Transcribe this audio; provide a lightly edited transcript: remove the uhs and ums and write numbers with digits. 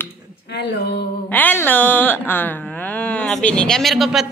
Hello. Hello. हाँ, अभी नहीं क्या मेरे को पता।